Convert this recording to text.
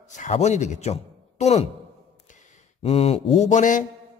4번이 되겠죠. 또는 5번에